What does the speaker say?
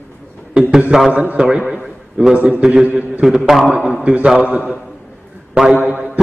In 2000, sorry, it was introduced to the farmer in 2000. By